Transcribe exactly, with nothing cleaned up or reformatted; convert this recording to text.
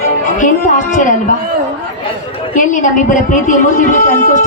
ಎಂತ ಆಶ್ಚರ್ಯ ಅಲ್ವಾ? ಎಲ್ಲಿ ನಮ್ಮಿಬ್ಬರ ಪ್ರೀತಿ ಮುರಿದು ಬಿಡುತ್ತೆ ಅನ್ಕೋಷ್ಟು.